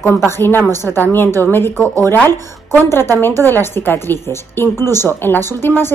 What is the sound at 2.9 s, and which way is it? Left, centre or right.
A woman's voice, left.